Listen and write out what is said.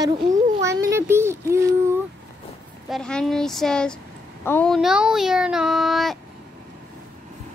Ooh, I'm gonna beat you. But Henry says, oh no, you're not.